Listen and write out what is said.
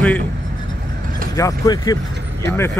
Jaku ekipu. Ime.